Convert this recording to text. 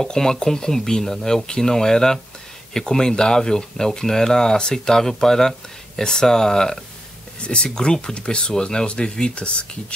Com uma concubina, né, o que não era recomendável, né, o que não era aceitável para esse grupo de pessoas, né, os levitas, que